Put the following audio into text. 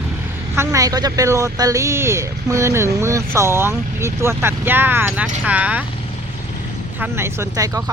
ข้างในก็จะเป็นโรตารี่มือหนึ่งมือสองมีตัวตัดหญ้านะคะ ท่านไหนสนใจก็เข้า